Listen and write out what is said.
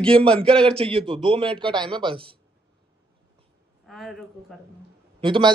Game बंद कर अगर चाहिए तो, 2 मिनट का टाइम है बस। हाँ रुको कर दूँ। नहीं तो मैं।